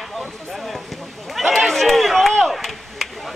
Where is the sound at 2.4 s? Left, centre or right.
Centre.